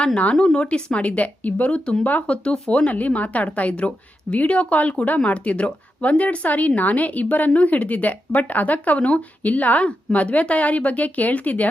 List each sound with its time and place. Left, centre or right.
0.3 s speech: centre; by 11.7 s left